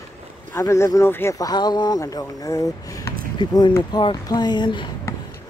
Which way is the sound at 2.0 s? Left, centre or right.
Left.